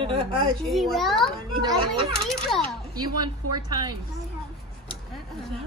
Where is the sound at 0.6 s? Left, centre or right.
Centre.